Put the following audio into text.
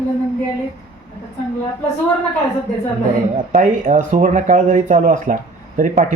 नंदी आले, आता चांगला आपला सुवर्ण काळ सध्या चालू आहे. बरोबर. ताई, सुवर्ण काळ जरी चालू असला तरी पाठी.